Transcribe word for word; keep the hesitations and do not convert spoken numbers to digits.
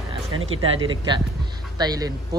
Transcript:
Ha, sekarang ni kita ada dekat Thailand.